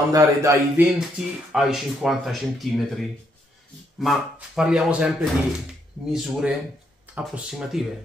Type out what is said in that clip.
Andare dai 20 ai 50 centimetri, ma parliamo sempre di misure approssimative.